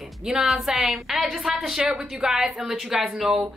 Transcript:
You know what I'm saying? And I just had to share it with you guys and let you guys know.